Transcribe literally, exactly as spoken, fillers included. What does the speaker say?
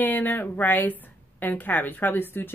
Rice, and cabbage, probably stew.